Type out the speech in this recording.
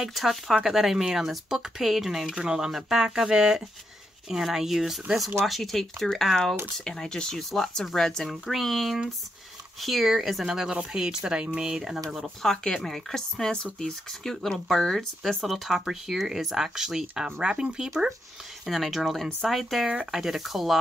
Tuck pocket that I made on this book page, and I journaled on the back of it. And I used this washi tape throughout, and I just used lots of reds and greens. Here is another little page that I made, another little pocket, Merry Christmas, with these cute little birds. This little topper here is actually wrapping paper, and then I journaled inside there. I did a collage.